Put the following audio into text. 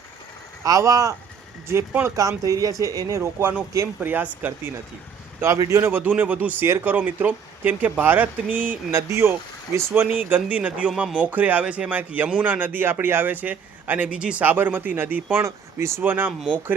આવા જે પણ કામ થઈ રહ્યા છે એને રોકવાનો કેમ પ્રયાસ કરતી નથી? તો આ વિડીયોને વધુને વધુ શેર કરો મિત્રો, કેમ કે ભારતની નદીઓ વિશ્વની ગંદી નદીઓમાં મોખરે આવે છે. એમાં એક યમુના નદી આપણી આવે છે અને બીજી સાબરમતી નદી પણ વિશ્વના મોખરે.